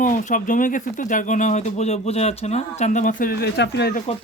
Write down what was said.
সব জমে গেছে তো, যার কারণে হয়তো বোঝা বোঝা যাচ্ছে না। চান্দা মাছের চাপিলা এটা কত?